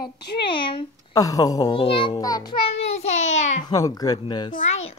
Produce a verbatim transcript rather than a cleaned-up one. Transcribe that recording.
Trim. We have to Oh. trim his hair. Oh, goodness. Why?